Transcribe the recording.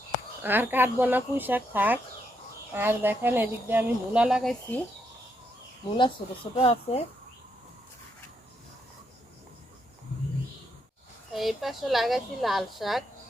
আর কাটবো না, পুঁই শাক থাক। আর দেখেন এদিক দিয়ে আমি মূলা লাগাইছি, মূলা ছোট ছোট আছে। এই পাশে লাগাইছি লাল শাক।